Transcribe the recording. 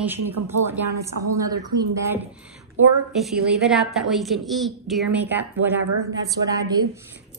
You can pull it down. It's a whole nother queen bed. Or if you leave it up, that way you can eat, do your makeup, whatever. That's what I do.